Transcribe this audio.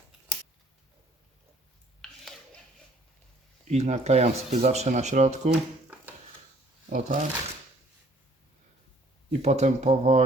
I naklejam sobie zawsze na środku. O tak. I potem powoli.